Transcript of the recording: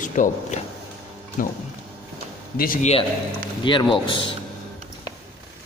Stopped. No, this gearbox.